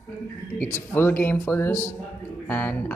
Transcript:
It's a full game for this, and